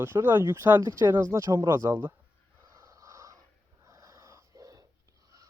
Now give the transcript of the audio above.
Çalışıyoruz. Yani yükseldikçe en azından çamur azaldı.